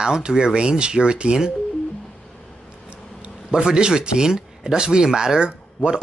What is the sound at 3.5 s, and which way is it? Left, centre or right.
Speech, centre.